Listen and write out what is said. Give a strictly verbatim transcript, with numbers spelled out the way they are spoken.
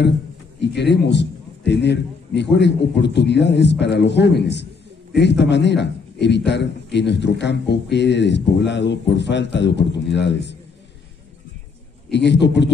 Y queremos tener mejores oportunidades para los jóvenes. De esta manera, evitar que nuestro campo quede despoblado por falta de oportunidades. En esta oportunidad,